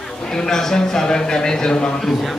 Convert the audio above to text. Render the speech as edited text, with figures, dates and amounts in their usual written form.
Tunasan sareng dané jero mangku.